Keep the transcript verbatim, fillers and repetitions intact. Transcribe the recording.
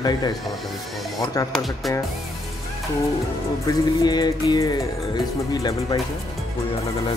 Tight है, इसका मतलब इसको हम और चार्ज कर सकते हैं। तो बेसिकली ये है कि ये इसमें भी लेवल वाइज है, कोई अलग अलग।